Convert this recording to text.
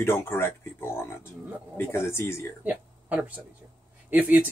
You don't correct people on it. No, because it's easier. Yeah, 100% easier. If it's